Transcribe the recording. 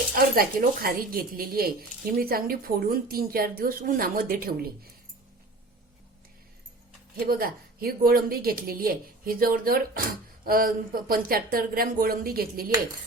अर्धा किलो खारीक घेतलेली आहे. ही मी चांगली फोडून 3-4 दिवस उन्हामध्ये ठेवली. हे बघा, ही गोळंबी घेतलेली आहे. ही जवळजवळ 75 ग्रॅम गोळंबी घेतलेली आहे.